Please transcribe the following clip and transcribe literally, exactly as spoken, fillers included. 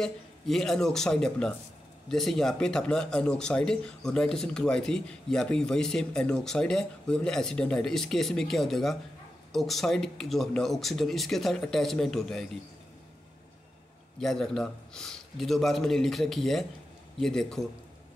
ये N oxide अपना, जैसे यहाँ पे था अपना एन ऑक्साइड और नाइट्रोजन करवाई थी, यहाँ पे वही same N oxide है, वही अपने एसिड एनहाइड्राइड। इस केस में क्या हो जाएगा, ऑक्साइड जो अपना ऑक्सीजन इसके साथ अटैचमेंट हो जाएगी। याद रखना ये जो बात मैंने लिख रखी है, ये देखो।